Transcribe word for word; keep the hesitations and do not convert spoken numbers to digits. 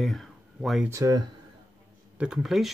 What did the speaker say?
Way to the completion.